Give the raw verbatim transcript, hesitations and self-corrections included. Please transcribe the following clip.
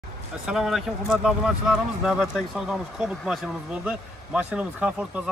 Assalomu alaykum, hurmatli obunachilarimiz. Navbatdagi savdomiz Cobalt mashinamiz bo'ldi. Mashinamiz Komfort bozor.